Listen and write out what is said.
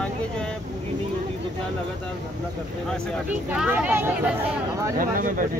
मांगे जो है पूरी नहीं होती तो क्या लगातार धरना करते रहेंगे आप लोग? धरने में बैठे।